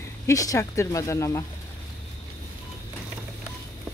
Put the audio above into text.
Hiç çaktırmadan ama.